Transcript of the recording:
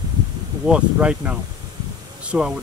worth right now. So I would